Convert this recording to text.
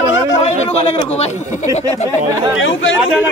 अलग रखो भाई।